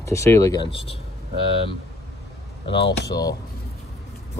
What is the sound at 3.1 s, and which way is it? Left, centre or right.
Speech, centre.